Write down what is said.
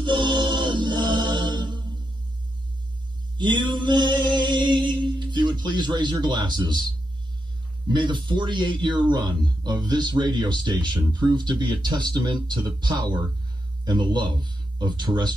The love you make. If you would please raise your glasses. May the 48-year run of this radio station prove to be a testament to the power and the love of terrestrial.